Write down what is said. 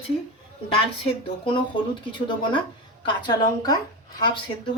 ডাল সেদ্ধ, কোনো হলুদ কিছু দেবো না, কাঁচা লঙ্কা হাফ সেদ্ধ।